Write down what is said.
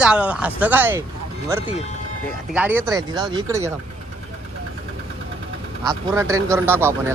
हसतं काय वरती? ती गाडी येत राहील, ती जाऊ दे, इकडे घे थांब. आज पूर्ण ट्रेन करून टाकू आपण याला.